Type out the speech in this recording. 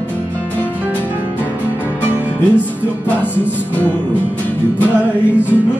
Esse teu passo escuro e paraíso no